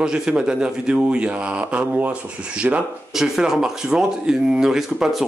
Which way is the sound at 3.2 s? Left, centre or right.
Centre.